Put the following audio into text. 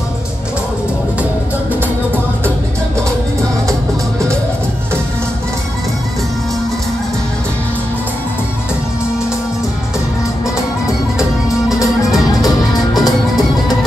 (no speech)